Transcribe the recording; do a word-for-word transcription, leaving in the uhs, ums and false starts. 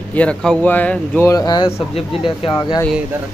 ये रखा हुआ है, जो है सब्जी वब्जी लेके आ गया, ये इधर।